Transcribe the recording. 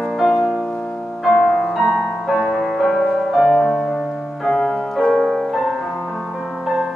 (no speech)